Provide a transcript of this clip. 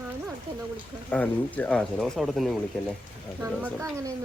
ആ നീ ചില ദിവസം അവിടെ തന്നെ കുളിക്കല്ലേ? നമുക്ക് അങ്ങനെ.